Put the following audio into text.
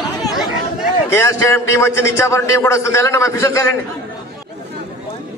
KR stadium team వచ్చింది, Ichchapuram team కూడా వస్తుంది. వెళ్ళండి మా అఫీషియల్స్ వెళ్ళండి.